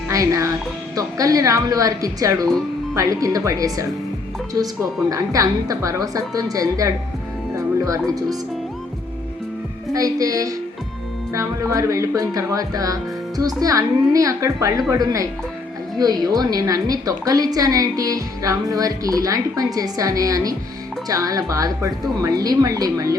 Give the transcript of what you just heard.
ఆయన తొక్కల్ని రాముల వారికి ఇచ్చాడు, పళ్ళు కింద పడేశాడు చూసుకోకుండా. అంటే అంత పరవశత్వం చెందాడు రాముల వారిని చూసి. అయితే రాముల వారు వెళ్ళిపోయిన తర్వాత చూస్తే అన్నీ అక్కడ పళ్ళు పడున్నాయి. అయ్యోయ్యో, నేను అన్నీ తొక్కలు ఇచ్చానేంటి రాముల వారికి, ఇలాంటి పని చేశానే అని చాలా బాధపడుతూ మళ్ళీ మళ్ళీ మళ్ళీ.